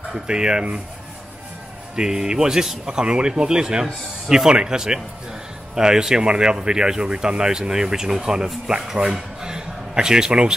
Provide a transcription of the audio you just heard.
With the what is this? I can't remember what this model is now. Euphonic, that's it. Yeah. You'll see on one of the other videos where we've done those in the original kind of black chrome. Actually, this one also